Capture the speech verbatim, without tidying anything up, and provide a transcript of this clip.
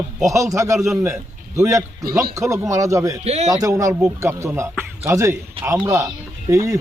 বহাল থাকার জন্যে দুই এক লক্ষ লোক মারা যাবে, তাতে ওনার বুক কাঁপত না। কাজেই আমরা এই।